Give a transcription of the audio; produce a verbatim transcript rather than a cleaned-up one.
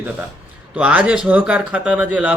હતા. તો આ જે સહકાર ખાતાના જે લાભ.